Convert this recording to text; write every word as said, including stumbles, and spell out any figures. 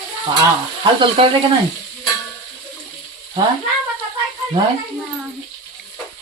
हा, हालचाल करायला का नाही? हा, नाही.